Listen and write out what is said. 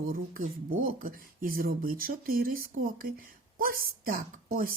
Руки в боки і зроби чотири скоки. Ось так, ось.